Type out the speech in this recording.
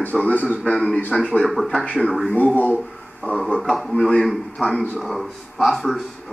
And so this has been essentially a protection, a removal of a couple million tons of phosphorus.